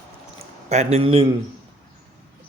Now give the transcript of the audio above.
811